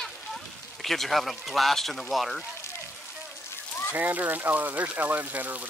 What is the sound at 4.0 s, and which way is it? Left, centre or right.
Speech, right.